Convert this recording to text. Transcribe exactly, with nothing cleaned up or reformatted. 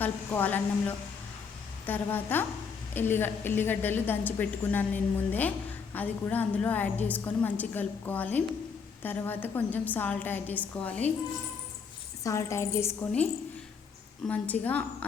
కలుపుకోవాలి అన్నంలో. తర్వాత ఎల్లిగ ఎల్లిగడ్డలు దంచి పెట్టుకున్నాను నేను ముందే, అది కూడా అందులో యాడ్ చేసుకొని మంచిగా కలుపుకోవాలి. తర్వాత కొంచెం సాల్ట్ యాడ్ చేసుకోవాలి. సాల్ట్ యాడ్ చేసుకొని మంచిగా.